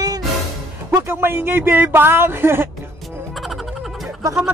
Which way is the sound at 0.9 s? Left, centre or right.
Right.